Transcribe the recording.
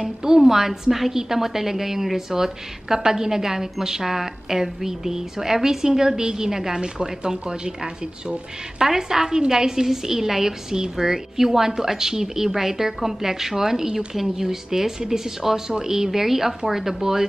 In 2 months, makikita mo talaga yung result kapag ginagamit mo siya every day. So, every single day, ginagamit ko itong Kojic Acid Soap. Para sa akin, guys, this is a lifesaver. If you want to achieve a brighter complexion, you can use this. This is also a very affordable.